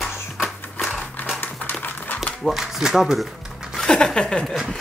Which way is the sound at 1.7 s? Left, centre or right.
Left.